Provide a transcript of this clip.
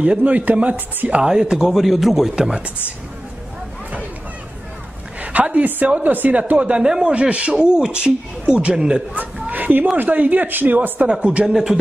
Jednoj tematici, ajet govori o drugoj tematici. Hadis se odnosi na to da ne možeš ući u džennet. I možda i vječni ostanak u džennetu.